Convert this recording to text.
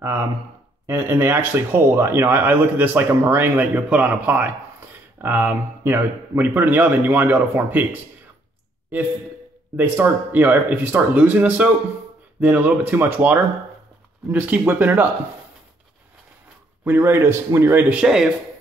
And they actually hold. You know, I look at this like a meringue that you would put on a pie. You know, when you put it in the oven, you want to be able to form peaks. If they start, you know, if you start losing the soap, then a little bit too much water, just keep whipping it up. When you're ready to shave,